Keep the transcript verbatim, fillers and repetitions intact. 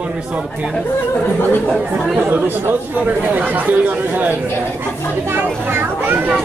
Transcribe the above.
When we saw the panda? Little, oh, she's on her head. She's getting on her head.